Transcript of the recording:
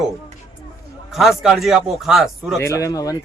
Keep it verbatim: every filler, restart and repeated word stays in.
ખાસ કાળજી આપો, ખાસ સુરક્ષા. રેલવેમાં વન.